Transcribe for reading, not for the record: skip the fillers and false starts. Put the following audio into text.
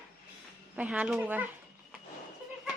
ไปหาลุงไป